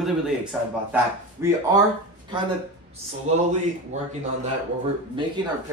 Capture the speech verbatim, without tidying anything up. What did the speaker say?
Really, really excited about that. We are kind of slowly working on that, where we're making our